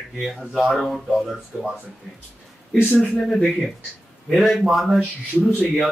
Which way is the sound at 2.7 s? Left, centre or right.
Left.